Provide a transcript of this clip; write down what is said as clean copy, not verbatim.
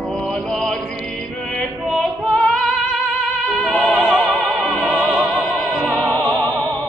Alla rime.